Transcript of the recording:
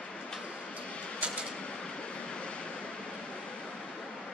(no speech)